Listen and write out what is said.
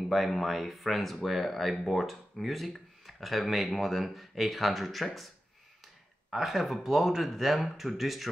By my friends where I bought music. I have made more than 800 tracks. I have uploaded them to